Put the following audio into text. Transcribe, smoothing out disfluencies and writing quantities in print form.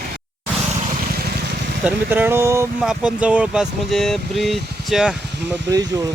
तर मित्रांनो, आपण जवळपास म्हणजे ब्रिजवरून.